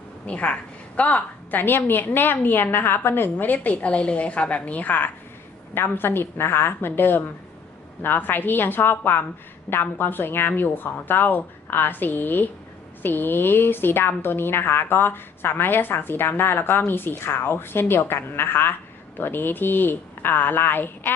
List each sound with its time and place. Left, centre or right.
0.3 s a woman's voice: left